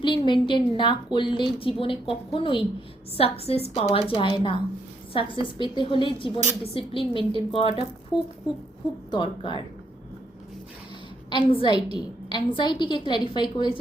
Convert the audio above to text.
Maintain না করলে জীবনে কখনোই সাকসেস পাওয়া যায় না। সাকসেস পেতে হলে জীবনে ডিসিপ্লিন মেনটেন করাটা খুব খুব খুব দরকার। অ্যাংজাইটিকে ক্ল্যারিফাই করেছে।